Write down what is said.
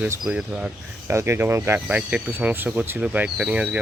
স্কুলে যেতে হবে। আর কালকে আমার বাইকটা একটু সমস্যা করছিল, বাইকটা নিয়ে আজকে।